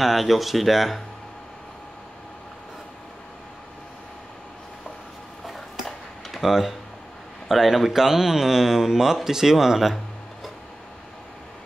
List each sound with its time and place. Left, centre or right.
0.0 s speech: centre
6.3 s speech: centre